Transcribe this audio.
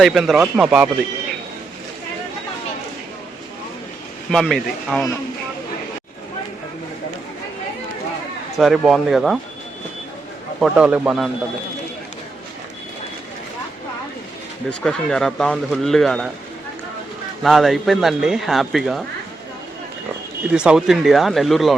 అయిపోయిన తర్వాత మా పాపది, మమ్మీది. అవును, సరే బాగుంది కదా, ఫోటోలు బాగానే ఉంటుంది. డిస్కషన్ జరుగుతూ ఉంది ఫుల్గా. నాది అయిపోయిందండి హ్యాపీగా. ఇది సౌత్ ఇండియా, నెల్లూరులో.